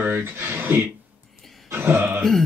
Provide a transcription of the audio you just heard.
In.